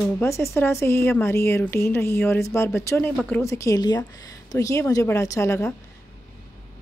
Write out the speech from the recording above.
तो बस इस तरह से ही हमारी ये रूटीन रही और इस बार बच्चों ने बकरों से खेल लिया, तो ये मुझे बड़ा अच्छा लगा।